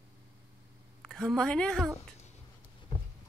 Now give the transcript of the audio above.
Come on out.